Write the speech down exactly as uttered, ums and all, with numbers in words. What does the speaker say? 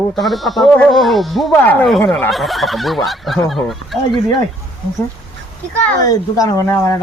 তখন কথা ও বুবা। শোনে না, বুবা। এই গিদি, এই। কি কও? এই দোকান ওখানে আমার।